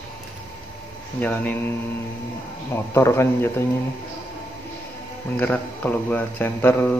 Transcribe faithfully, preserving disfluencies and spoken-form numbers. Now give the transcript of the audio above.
Jalanin motor kan jatuhnya ini, menggerak. Kalau buat center.